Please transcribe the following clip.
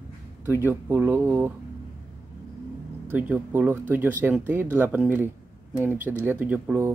77 cm 8 mili. Nah, ini bisa dilihat 70.